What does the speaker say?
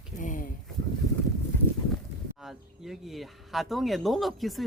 네. 아, 여기 하동의 농업기술.